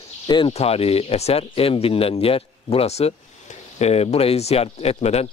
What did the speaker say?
En tarihi eser, en bilinen yer burası. Burayı ziyaret etmeden